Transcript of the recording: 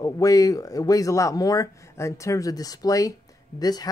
It weighs a lot more. In terms of display, this